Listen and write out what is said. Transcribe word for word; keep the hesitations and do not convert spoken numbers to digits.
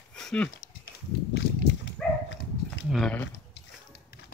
Hmm.